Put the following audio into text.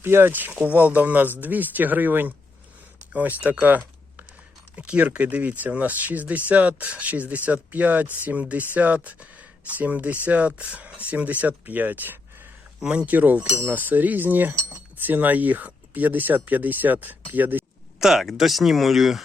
5, кувалда в нас 200 гривень. Ось така. Кірки, дивіться, у нас 60, 65, 70, 70, 75. Монтіровки у нас різні. Ціна їх 50, 50, 50. Так, доснімую.